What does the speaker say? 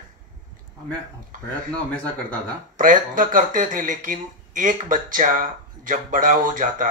मैं प्रयत्न हमेशा करता था। प्रयत्न करते थे, लेकिन एक बच्चा जब बड़ा हो जाता।